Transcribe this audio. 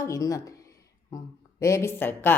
있는 왜 비쌀까?